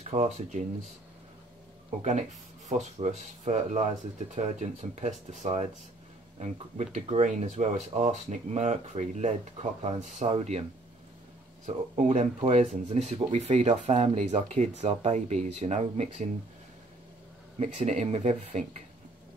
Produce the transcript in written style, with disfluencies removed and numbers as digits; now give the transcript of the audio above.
Carcinogens, organic phosphorus, fertilizers, detergents and pesticides, and with the green as well as arsenic, mercury, lead, copper and sodium. So all them poisons, and this is what we feed our families, our kids, our babies, you know, mixing it in with everything.